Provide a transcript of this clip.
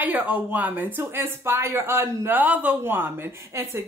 A woman to inspire another woman and to